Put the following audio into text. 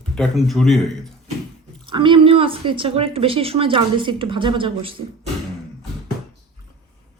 এটা এখন ঝুরি হয়ে গেছে। আমি এমনিও আজকে ইচ্ছা করে একটু বেশি সময় জাল দিছি, একটু ভাজা ভাজা করছি।